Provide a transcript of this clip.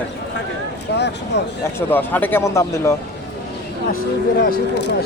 110। 110। হাটে কেমন দাম দিল? 80, 82, 85।